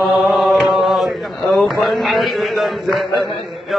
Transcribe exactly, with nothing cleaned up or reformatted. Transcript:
وفنت دم زينب.